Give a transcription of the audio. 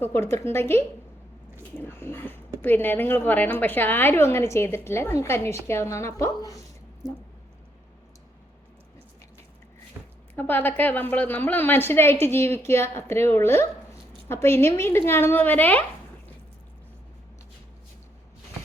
കൊടുത്തിട്ടുണ്ടെങ്കിൽ പിന്നെ നിങ്ങൾ പറയണം. പക്ഷെ ആരും അങ്ങനെ ചെയ്തിട്ടില്ല, നിങ്ങൾക്ക് അന്വേഷിക്കാവുന്നതാണ്. അപ്പോൾ അതൊക്കെ നമ്മൾ മനുഷ്യരായിട്ട് ജീവിക്കുക, അത്രയേ ഉള്ളൂ. അപ്പോൾ ഇനിയും വീണ്ടും കാണുന്നവരെ.